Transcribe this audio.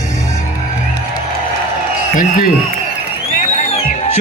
Thank you.